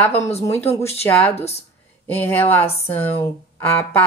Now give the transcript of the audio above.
Estávamos muito angustiados em relação à